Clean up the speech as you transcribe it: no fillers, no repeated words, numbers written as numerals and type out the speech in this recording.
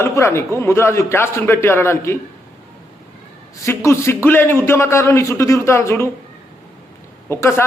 అలుపురా నీకు ముదిరాజు క్యాస్ట్ని పెట్టి అనడానికి? సిగ్గులేని ఉద్యమకారులు నీ చుట్టూ తిరుగుతాను చూడు. ఒక్కసారి.